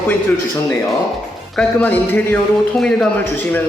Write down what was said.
포인트를 주셨네요. 깔끔한 인테리어로 통일감을 주시면서.